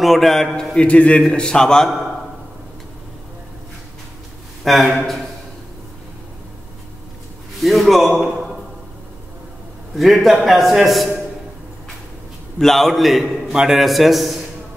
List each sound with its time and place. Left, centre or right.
0.0 s a man's voice: centre
0.7 s a man's voice: centre
4.6 s a man's voice: centre
7.6 s a man's voice: centre
9.9 s a man's voice: centre
12.5 s a man's voice: centre